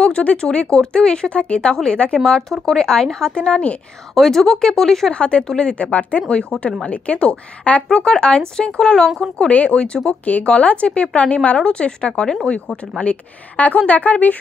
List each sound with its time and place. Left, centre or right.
0.0 s speech: left
4.1 s speech: centre
5.1 s speech: left
5.9 s speech: left
9.5 s speech: left